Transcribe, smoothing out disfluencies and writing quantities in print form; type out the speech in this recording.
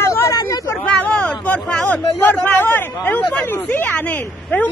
Favor, Anel, por favor, por favor, por favor. Es un policía, Anel. Es un